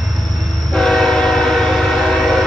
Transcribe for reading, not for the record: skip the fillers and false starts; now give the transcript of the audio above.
(no speech)